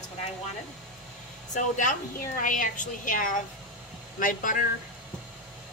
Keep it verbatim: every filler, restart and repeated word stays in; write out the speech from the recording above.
That's what I wanted. So down here I actually have my butter.